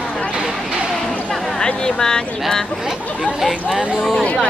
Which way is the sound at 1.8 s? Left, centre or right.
Centre.